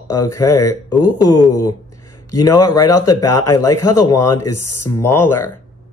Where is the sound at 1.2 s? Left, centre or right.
Left.